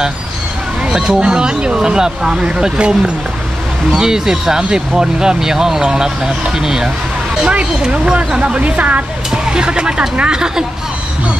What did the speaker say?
ประชุมสำหรับประชุม 20-30 คนก็มีห้องรองรับนะครับที่นี่นะ ไม่ผมต้องพูดว่าสำหรับบริษัทที่เขาจะมาจัดงาน